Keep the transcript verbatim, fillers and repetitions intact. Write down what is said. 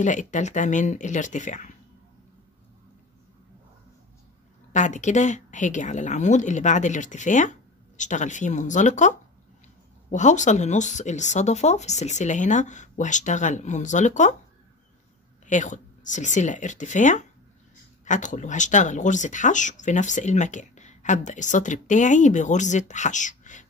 التالتة من الارتفاع. بعد كده هاجي على العمود اللي بعد الارتفاع اشتغل فيه منزلقة، وهوصل لنص الصدفة في السلسلة هنا وهشتغل منزلقة. هاخد سلسلة ارتفاع، هدخل وهشتغل غرزة حشو في نفس المكان. هبدأ السطر بتاعي بغرزة حشو.